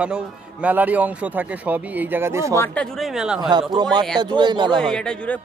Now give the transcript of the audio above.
এখানেও মেলারই অংশ থাকে সবই এই জায়গা দিয়ে, সব মাঠটা জুড়েই মেলা হয়। হ্যাঁ, পুরো মাঠটা জুড়েই মেলা হয়। এরিয়াটা জুড়ে।